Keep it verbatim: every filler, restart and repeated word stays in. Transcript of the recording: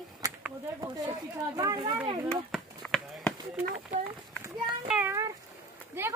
वो देखो तेरे पीछे आके देख रहा। कितना ऊपर यार। देखो।